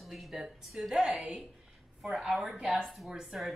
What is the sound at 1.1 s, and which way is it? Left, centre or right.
Speech, right.